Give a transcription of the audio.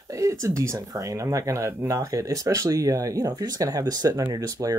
It's a decent crane. I'm not going to knock it, especially, you know, if you're just going to have this sitting on your display.